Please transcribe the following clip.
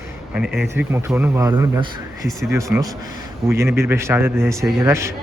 Hani elektrik motorunun varlığını biraz hissediyorsunuz. Bu yeni 1.5'lerde DSG'ler.